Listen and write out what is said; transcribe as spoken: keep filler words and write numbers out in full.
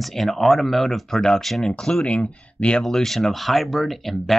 In automotive production, including the evolution of hybrid and battery.